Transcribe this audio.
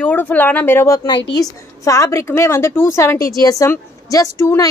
பியூட்டிஃபுல்லான mirror work nighties. ஃபேப்ரிக்குமே வந்து 270 GSM, just 2.